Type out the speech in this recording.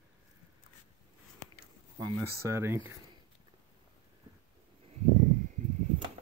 On this setting.